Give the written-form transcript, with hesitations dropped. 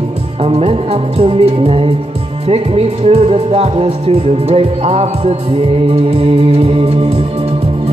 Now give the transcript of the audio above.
A man after midnight, take me through the darkness to the break of the day.